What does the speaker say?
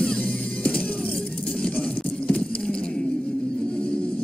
(no speech)